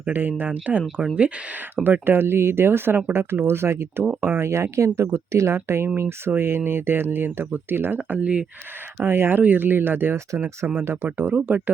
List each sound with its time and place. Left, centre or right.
0.0 s speech: right
9.0 s speech: right